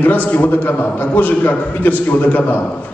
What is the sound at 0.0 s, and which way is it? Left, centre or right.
A man's voice, left.